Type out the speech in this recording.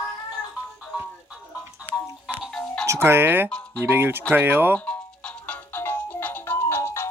축하해. 200일 축하해요.